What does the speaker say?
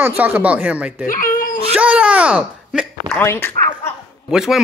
Don't talk about him right there. Shut up! Which one?